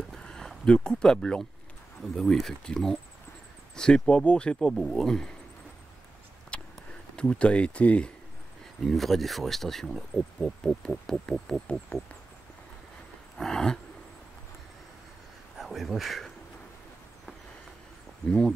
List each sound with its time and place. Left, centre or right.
0.1 s a sound: centre
2.0 s speech: centre
6.5 s a sound: centre
7.2 s speech: centre
8.8 s speech: centre
13.4 s wild animals: centre
15.5 s speech: centre